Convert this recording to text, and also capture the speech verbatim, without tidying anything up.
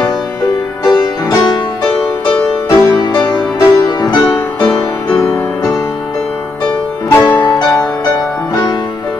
(no speech)